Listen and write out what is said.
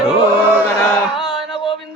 Narayana Govinda.